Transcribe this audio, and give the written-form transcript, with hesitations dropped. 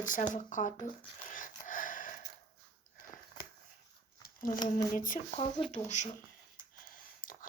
Це авокадо. Ну, мені цікаво дуже.